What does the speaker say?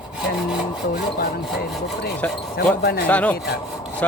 Yan tulo parang sa elbow pre. Sa mo ba Sa ano? nakikita? Sa